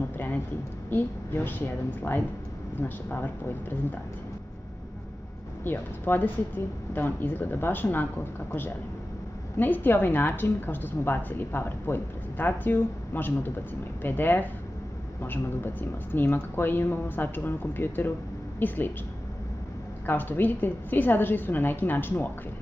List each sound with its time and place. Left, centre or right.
0.8 s a woman's voice: left
5.6 s a woman's voice: left
20.1 s a woman's voice: left